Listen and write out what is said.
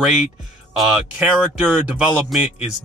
Great. Character development is